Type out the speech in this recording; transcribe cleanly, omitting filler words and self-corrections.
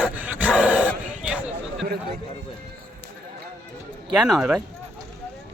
ક્યાં ના હોય ભાઈ?